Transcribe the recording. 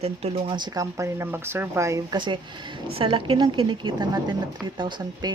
Tulungan si company na mag-survive kasi sa laki ng kinikita natin na 3,000.